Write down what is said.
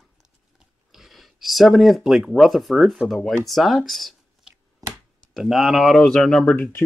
70th, Blake Rutherford for the White Sox. The non-autos are numbered to